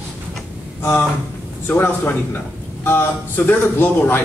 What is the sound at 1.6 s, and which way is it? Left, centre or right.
A man's voice, left.